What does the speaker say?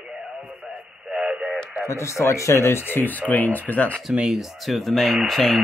I just thought I'd show those two screens because that's to me is two of the main changes.